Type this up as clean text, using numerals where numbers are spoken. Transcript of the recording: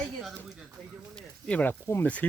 এবার কমে।